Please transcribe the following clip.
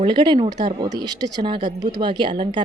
ಒಳಗಡೆ ನೋಡ್ತಾ ಇರ್ಬೋದು ಎಷ್ಟು ಚೆನ್ನಾಗಿ ಅದ್ಭುತವಾಗಿ ಅಲಂಕಾರ.